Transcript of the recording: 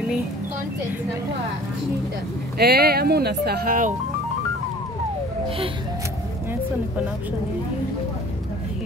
Ni Content inakuwa shida. Eh, ama unasahau. So niko na option ya hii.